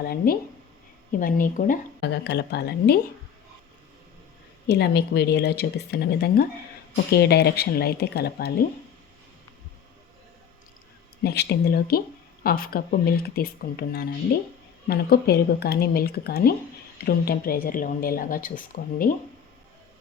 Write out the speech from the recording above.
ఇవన్నీ కూడా బాగా కలపాలండి. ఇలా మీకు వీడియోలో చూపిస్తున్న విధంగా ఒకే డైరెక్షన్లో అయితే కలపాలి. నెక్స్ట్ ఇందులోకి half cup milk తీసుకుంటున్నానండి. మనకు పెరుగు కానీ మిల్క్ కానీ రూమ్ టెంపరేచర్లో ఉండేలాగా చూసుకోండి.